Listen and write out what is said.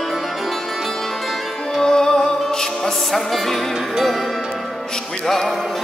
Podes passar na vida descuidado.